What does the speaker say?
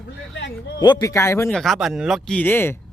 แรง โอ้ ปีกายเพิ่นก็ขับอันล็อกกี้เด้